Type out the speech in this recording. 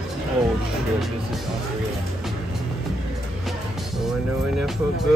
Oh shit, this is unreal. Winner, winner for.